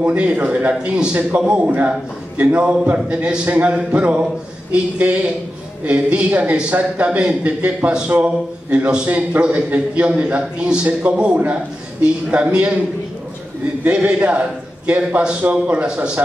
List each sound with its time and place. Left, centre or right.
0.0 s speech: right
13.8 s speech: centre